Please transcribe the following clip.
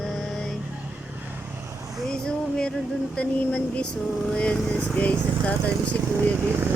Guys, oh, meron dun taniman, guys. Oh, ayan guys, nagtatanim si kuya, guys. Oh.